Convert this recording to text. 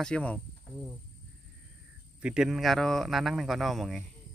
Pas ya mau. Bidin karo Nanang ning kono omonge.